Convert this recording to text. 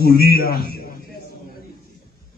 Sou li a.